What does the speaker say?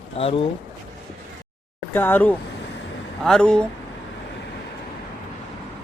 आरू, पटकन आरू, आरू.